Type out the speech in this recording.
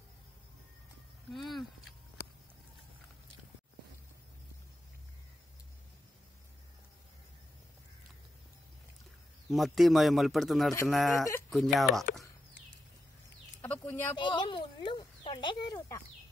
മത്തിയുമായി മൽപ്പിടുത്തം നടത്തുന്ന കുഞ്ഞാവ. അപ്പൊ കുഞ്ഞാപ്പോ മുള്ളും തൊണ്ടേ കയറൂട്ടാ.